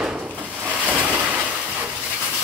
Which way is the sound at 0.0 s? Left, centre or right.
Centre.